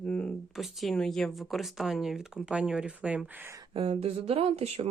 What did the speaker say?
Постійно є в використанні від компанії Oriflame дезодоранти, що в